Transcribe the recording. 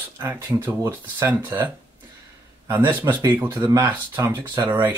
Acting towards the centre, and this must be equal to the mass times acceleration.